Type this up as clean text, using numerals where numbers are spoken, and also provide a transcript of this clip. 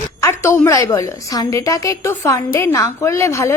আর তোমরাই বলো, সানডেটাকে একটু ফান্ডে না করলে ভালো।